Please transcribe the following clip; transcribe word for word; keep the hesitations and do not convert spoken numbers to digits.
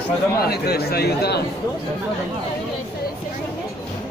Stai aiutando.